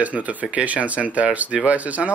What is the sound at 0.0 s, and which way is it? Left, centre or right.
Speech, right.